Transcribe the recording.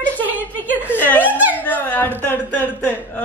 ചെയ്യിപ്പിക്കും. അടുത്ത അടുത്ത അടുത്ത്.